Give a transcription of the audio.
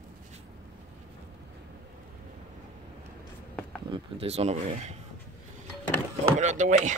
Let me put this one over here. Over out the way.